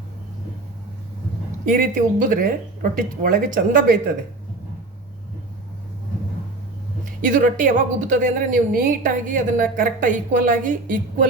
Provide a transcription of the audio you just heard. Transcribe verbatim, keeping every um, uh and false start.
ಈ ರೀತಿ ಉಬ್ಬಿದ್ರೆ ರೊಟ್ಟಿ ಒಳಗೆ ಚಂದ ಬೇಯ್ತದೆ. ಇದು ರೊಟ್ಟಿ ಯಾವಾಗ ಉಬ್ಬುತ್ತದೆ ಅಂದರೆ ನೀವು ನೀಟಾಗಿ ಅದನ್ನು ಕರೆಕ್ಟಾಗಿ ಈಕ್ವಲ್ ಆಗಿ ಈಕ್ವಲ್.